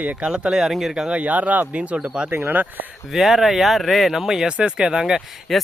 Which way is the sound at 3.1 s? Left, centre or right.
Centre.